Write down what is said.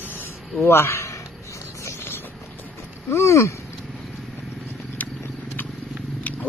Wah.